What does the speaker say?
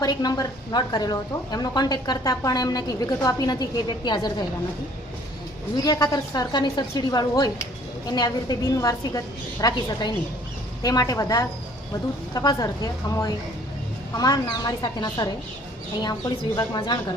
પર એક number not કરેલો હતો, એમનો કોન્ટેક્ટ કરતાં પણ એમને કંઈ વિગતો આપી નથી કે એ વ્યક્તિ હાજર થયેલા નથી. યુરિયા ખાતર સરકારની સબસિડીવાળું હોય એને આવી રીતે બિનવારસીગત રાખી શકાય નહીં. તે માટે વધુ તપાસ અર્થે અમોએ અમારી સાથેના સરે અહીંયા પોલીસ વિભાગમાં જાણ.